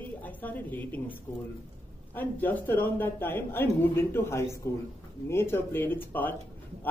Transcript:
I started hating school. And just around that time, I moved into high school. Nature played its part.